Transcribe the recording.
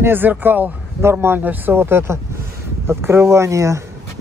Зеркал нормально, все вот это открывание.